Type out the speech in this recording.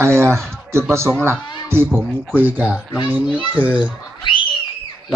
จุดประสงค์หลักที่ผมคุยกับน้องนิ้นคือ